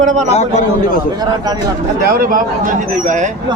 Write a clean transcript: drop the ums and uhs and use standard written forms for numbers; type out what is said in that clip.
একবারে মন্ডি বাছুর। দেওরে বাপ 85 দিবা।